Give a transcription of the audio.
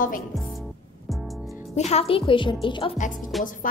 Solving this. We have the equation h of x equals